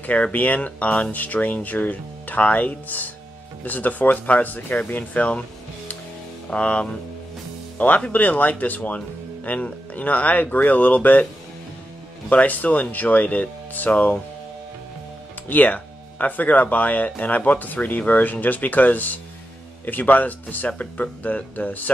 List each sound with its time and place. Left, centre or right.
0.0 s speech: left
6.5 s speech: left
12.3 s speech: left
15.4 s speech: left